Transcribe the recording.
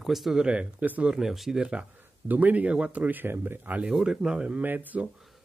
Questo torneo si terrà domenica 4 dicembre alle ore 9:30.